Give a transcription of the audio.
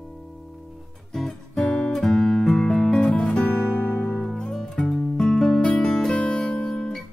(no speech)